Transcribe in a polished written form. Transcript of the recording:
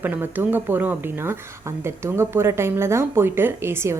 இப்போ நம்ம தூங்க போகிறோம் அப்படின்னா அந்த தூங்க போகிற டைமில் தான் போயிட்டு ஏசியை.